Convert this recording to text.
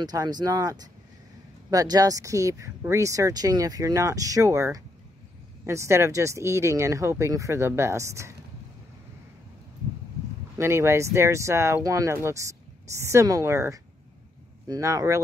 Sometimes not. But just keep researching if you're not sure, instead of just eating and hoping for the best. Anyways, there's one that looks similar, not really.